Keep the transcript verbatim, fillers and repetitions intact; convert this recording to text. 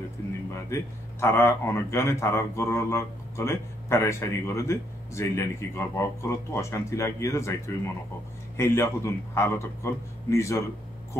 তিন দিন বাদে তারা অনেক গানে তারার গরল কলে পেরেশানি করে দে, যেইলা নাকি গর্ভ তো অশান্তি লাগিয়ে যাইতে মনে হোক হেইলা হুদুন হালত কল নিজের।